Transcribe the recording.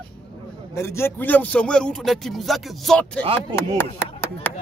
Na reject William Samoei Ruto na timu zake zote. Hapo moshi.